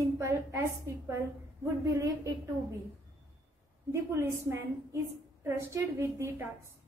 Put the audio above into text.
Simple as people would believe it to be. The policeman is trusted with the task.